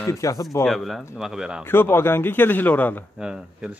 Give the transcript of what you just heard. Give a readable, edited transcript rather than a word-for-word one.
Скидка si bor. Скидка bilan nima qilib beramiz. Ko'p olganga kelishilaveradi. Ha.